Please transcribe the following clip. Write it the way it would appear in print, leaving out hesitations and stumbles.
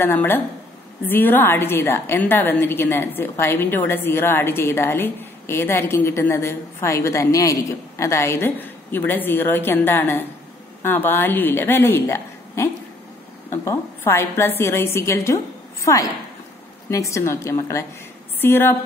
നമ്മൾ 0 ആഡ് ചെയ്താൽ എന്താ വന്നിരിക്കുന്നത്? 5-ന്റെ കൂടെ 0 ആഡ് ചെയ്താൽ ഏതായിരിക്കും കിട്ടുന്നത്? 5 തന്നെ ആയിരിക്കും. അതായത് ഇവിടെ 0യ്ക്ക് എന്താണ്? വാല്യൂ ഇല്ല, വിലയില്ല. അപ്പോൾ 5 + 0 = 5. നെക്സ്റ്റ് നോക്കിയ മക്കളെ, 0.